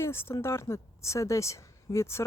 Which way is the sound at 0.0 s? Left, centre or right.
Left.